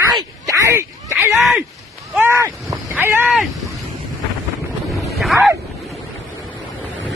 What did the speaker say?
Chạy, chạy, chạy đi. Ôi, chạy đi. Chạy.